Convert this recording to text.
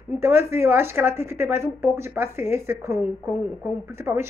Então, assim, eu acho que ela tem que ter mais um pouco de paciência principalmente.